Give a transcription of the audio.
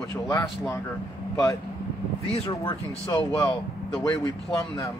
Which will last longer, but these are working so well, the way we plumb them.